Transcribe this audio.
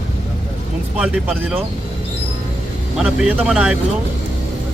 Municipality పరిధిలో మన ప్రియతమ నాయకులు.